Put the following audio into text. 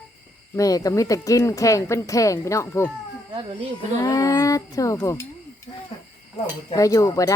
แม่ก็มีแต่กินแข่งเป็นแข่งพี่น้องผู้ แล้วเดี๋ยวนี้ไป อ้าโธ่ผู้ เราอยู่บ่ได้